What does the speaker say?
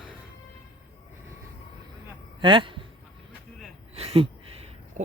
ഏ?